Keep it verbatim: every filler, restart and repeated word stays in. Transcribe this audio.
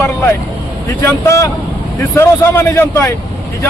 आहे. ही जनता ही सर्वसामान्य जनता आहे. ही.